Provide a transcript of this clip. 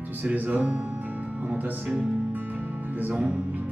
Tu sais, les hommes en ont assez des ombres.